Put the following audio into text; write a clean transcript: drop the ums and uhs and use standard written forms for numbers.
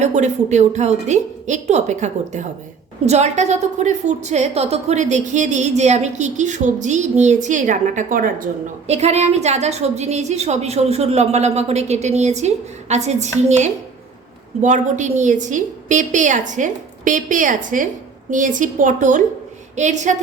করে ফুটে ওঠা অবধি একটু অপেক্ষা করতে হবে। জলটা যতক্ষণে ফুটছে ততক্ষণে দেখিয়ে দিই যে আমি কি কি সবজি নিয়েছি এই রান্নাটা করার জন্য। এখানে আমি যা যা সবজি নিয়েছি সবই সরু সরু লম্বা লম্বা করে কেটে নিয়েছি। আছে ঝিঙে, বরবটি নিয়েছি, পেঁপে আছে, নিয়েছি পটল। এর সাথে।